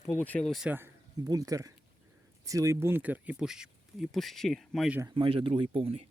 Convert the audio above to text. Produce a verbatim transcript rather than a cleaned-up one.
Получилося бункер, цілий бункер і пущ, і пущі, майже, майже другий повний.